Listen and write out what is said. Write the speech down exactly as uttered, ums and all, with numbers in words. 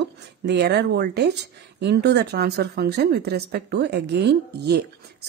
The error voltage into the transfer function with respect to a gain A.